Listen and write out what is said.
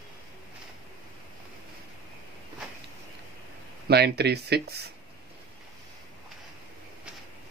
936.